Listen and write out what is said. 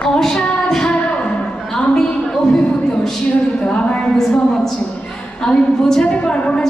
অসাধারণ, আমি অভিভূত, শিহরিত, আমার গুজবাম্প হচ্ছে, আমি বোঝাতে পারবো না।